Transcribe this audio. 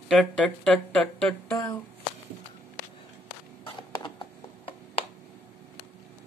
Ta ta ta ta ta ta.